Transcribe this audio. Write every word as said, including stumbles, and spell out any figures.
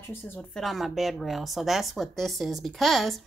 Mattresses would fit on my bed rail. So that's what this is, because